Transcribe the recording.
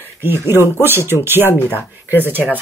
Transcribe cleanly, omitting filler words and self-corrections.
이런 꽃이 좀 귀합니다. 그래서 제가.